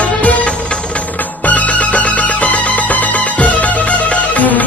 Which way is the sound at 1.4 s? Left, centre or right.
Left.